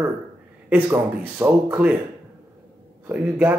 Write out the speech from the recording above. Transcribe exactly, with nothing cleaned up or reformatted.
It's gonna be so clear. So you got